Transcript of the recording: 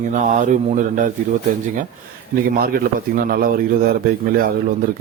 6/3/2025ங்க. இன்றைக்கி மார்க்கெட்டில் பார்த்தீங்கன்னா நல்லா ஒரு 20,000 பைக் மேலே ஆளுகள் வந்திருக்கு.